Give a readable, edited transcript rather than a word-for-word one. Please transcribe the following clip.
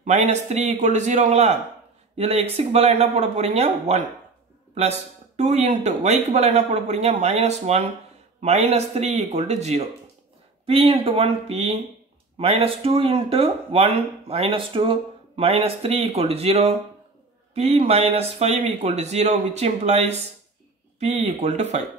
Minus 3 equal to 0ங்களா? இதில் எக்ஸுக்கு பதிலாக என்ன போட போகிறீங்க? 1 plus 2 into ஒய்க்கு பதிலாக என்ன போட போகிறீங்க? Minus 1 minus 3 equal to 0. P into 1 p minus 2 into 1 minus 2 minus 3 equal to 0. P minus 5 equal to 0, which implies p equal to 5.